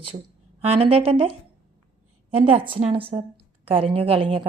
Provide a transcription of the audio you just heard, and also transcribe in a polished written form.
ആനന്ദേട്ടന്റെ? എന്റെ അച്ഛനാണ് സർ. കരഞ്ഞു കലങ്ങിയ.